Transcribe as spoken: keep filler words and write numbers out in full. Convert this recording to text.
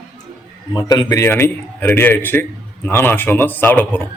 Mutton biryani ready ஆயிடுச்சு. நானும் ஆஷும் தான் சாப்பிட போகிறோம்.